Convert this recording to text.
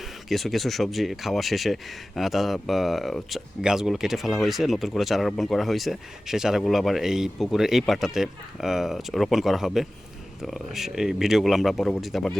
কিছু কিছু সবজি খাওয়া শেষে তা গাছগুলো কেটে ফেলা হয়েছে, নতুন করে চারা রোপণ করা হয়েছে। সেই চারাগুলো আবার এই পুকুরের এই পাড়টাতে রোপণ করা হবে। তো এই ভিডিওগুলো আমরা পরবর্তীতে আবার।